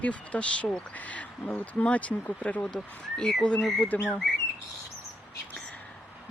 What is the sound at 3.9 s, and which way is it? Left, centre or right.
Speech, left.